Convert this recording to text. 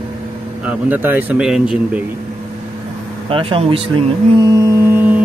Punta tayo sa may engine bay. Para siyang whistling.